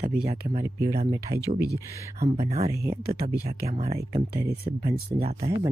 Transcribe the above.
तभी जाके हमारे पेड़ा मिठाई जो भी हम बना रहे हैं तो तभी जाके हमारा एकदम तरह से बन जाता है।